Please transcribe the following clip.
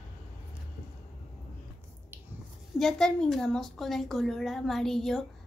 Ya terminamos con el color amarillo.